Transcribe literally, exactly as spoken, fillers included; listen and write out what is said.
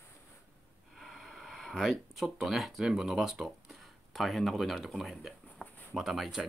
はい、ちょっとね、全部伸ばすと大変なことになるので、この辺でまた巻いちゃい。